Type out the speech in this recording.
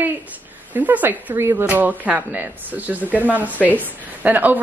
I think there's like 3 little cabinets, which is a good amount of space. Then over